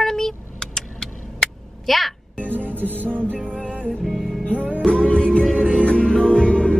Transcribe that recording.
Front of me. Yeah.